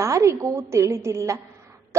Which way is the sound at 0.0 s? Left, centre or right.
Right.